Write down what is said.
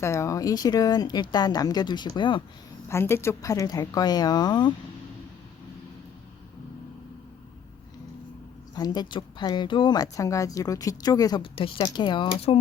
이 실은 일단 남겨두시고요. 반대쪽 팔을 달 거예요. 반대쪽 팔도 마찬가지로 뒤쪽에서부터 시작해요.